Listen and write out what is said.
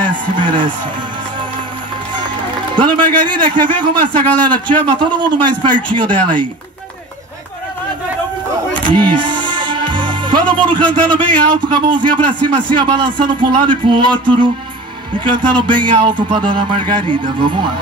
Merece, merece. Dona Margarida, quer ver como essa galera te ama? Todo mundo mais pertinho dela aí. Isso. Todo mundo cantando bem alto, com a mãozinha pra cima assim, ó, balançando pra um lado e pro outro. E cantando bem alto pra Dona Margarida. Vamos lá.